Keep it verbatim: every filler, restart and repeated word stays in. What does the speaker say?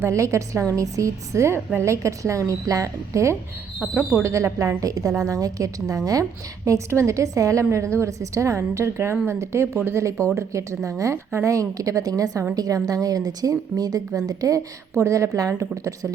வெள்ளை கரிசலாங்கண்ணி சீட்ஸு, வெள்ளை கரிசலாங்கண்ணி பிளான்ட்டு, அப்புறம் பொடுதலை பிளான்ட்டு இதெல்லாம் தாங்க கேட்டிருந்தாங்க. நெக்ஸ்ட் வந்துட்டு சேலம்லேருந்து ஒரு sister hundred gram வந்துட்டு பொடுதலை பவுடர் கேட்டிருந்தாங்க. ஆனால் எங்ககிட்ட பார்த்திங்கன்னா செவன்ட்டி கிராம் தாங்க இருந்துச்சு. மீதுக்கு வந்துட்டு பொடுதலை பிளான்ட்டு கொடுத்துட்டு சொல்லி.